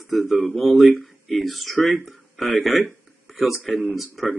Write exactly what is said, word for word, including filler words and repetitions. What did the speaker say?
The, the while loop is true, ergo, because n's pragma.